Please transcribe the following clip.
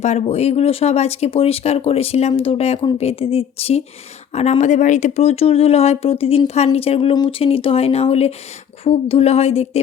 পারবো। এইগুলো সব আজকে পরিষ্কার করেছিলাম, তো ওটা এখন পেতে দিচ্ছি। আর আমাদের বাড়িতে প্রচুর ধুলো হয়, প্রতিদিন ফার্নিচারগুলো মুছে নিতে হয়, না হলে খুব ধুলো হয় দেখতে।